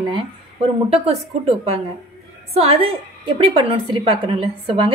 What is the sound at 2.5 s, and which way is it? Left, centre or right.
A woman's voice, right.